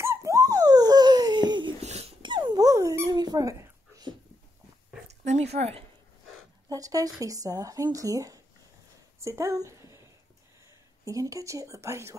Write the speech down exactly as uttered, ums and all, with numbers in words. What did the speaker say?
Good boy. Good boy. Let me throw it. Let me throw it. Let's go, please, sir. Thank you. Sit down. You're gonna catch it. Look, buddy's